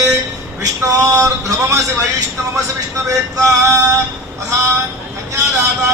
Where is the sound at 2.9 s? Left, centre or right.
Right.